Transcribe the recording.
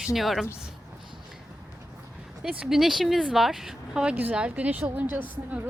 Düşünüyorum. Neyse, güneşimiz var. Hava güzel. Güneş olunca ısınıyoruz.